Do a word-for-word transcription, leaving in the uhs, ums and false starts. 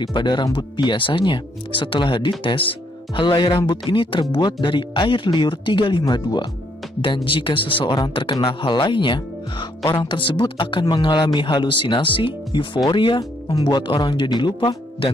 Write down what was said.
Daripada rambut biasanya. Setelah dites, helai rambut ini terbuat dari air liur tiga lima dua. Dan jika seseorang terkena helainya, orang tersebut akan mengalami halusinasi, euforia, membuat orang jadi lupa, dan